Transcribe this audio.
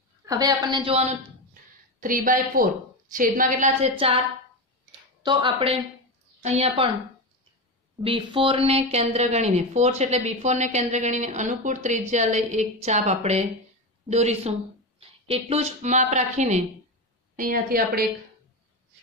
હવે આપણને જોવાનું 3/4, છેદમાં કેટલા છે? 4. તો આપણે અહીંયા પણ બી ફોરને કેન્દ્ર ગણીને, 4 છે એટલે બી ફોરને કેન્દ્ર ગણીને અનુકૂળ ત્રિજ્યા લઈ એક ચાપ આપણે દોરીશું. એટલું જ માપ રાખીને અહીંયાથી આપણે એક